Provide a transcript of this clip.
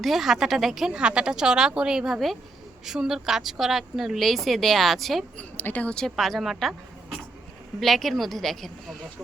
হাতাটা দেখেন, হাতাটা চড়া করে এইভাবে সুন্দর কাজ করা আপনার লেসে দেয়া আছে। এটা হচ্ছে পাজামাটা ব্ল্যাকের মধ্যে দেখেন।